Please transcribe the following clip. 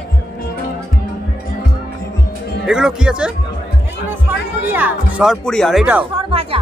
এগুলো কি আছে? সরপুরি। আর এটাও?